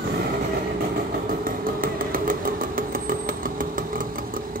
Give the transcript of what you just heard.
(no speech)